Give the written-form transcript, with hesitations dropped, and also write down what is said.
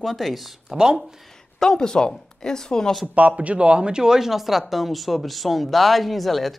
Enquanto é isso, tá bom? Então, pessoal, esse foi o nosso papo de norma de hoje. Nós tratamos sobre sondagens elétricas.